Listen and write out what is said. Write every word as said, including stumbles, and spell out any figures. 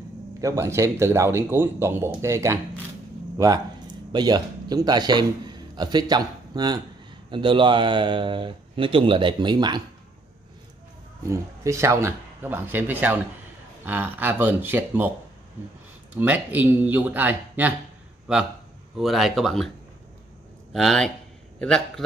Các bạn xem từ đầu đến cuối toàn bộ cái căn. Và bây giờ chúng ta xem ở phía trong ha. Đôi loa nói chung là đẹp mỹ mãn. Ừ, phía sau nè, các bạn xem phía sau này, à, Avon set một made in u ét a nha. Vâng, u ét a các bạn nè. Đấy, rất.